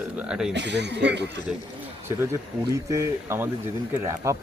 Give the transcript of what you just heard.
একটা incident share করতে চাই, সেটা হচ্ছে পুরীতে আমাদের যেদিনকে র্যাপ আপ।